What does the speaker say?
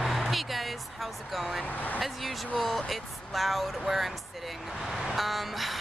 Hey guys, how's it going? As usual, it's loud where I'm sitting.